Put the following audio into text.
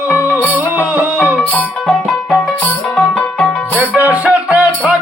যে দেশেতে।